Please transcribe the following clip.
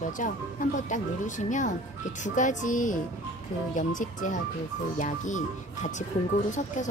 그러죠? 한번 딱 누르시면 두 가지 그 염색제하고 그 약이 같이 골고루 섞여서.